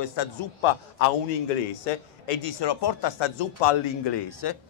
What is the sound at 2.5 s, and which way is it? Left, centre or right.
A man's voice, left.